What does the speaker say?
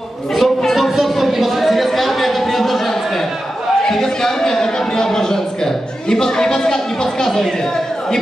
Стоп, стоп, стоп, стоп, не Советская армия — это Преображенская. Советская армия — это Преображенская. Не подсказывайте. Не.